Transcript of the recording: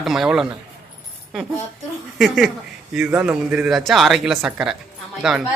எவ்வளோண்ணே? இதுதான் இந்த முந்திரி திராட்சை, 1/2 கிலோ சர்க்கரை தான்.